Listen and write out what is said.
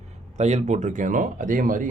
தையல் போட்டிருக்கேனோ அதே மாதிரி.